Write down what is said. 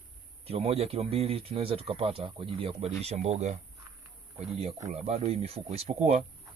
Kilo 1, kilo 2 tunaweza tukapata kwa ajili ya kubadilisha mboga, kwa ajili ya kula. Bado hii mifuko, isipokuwa.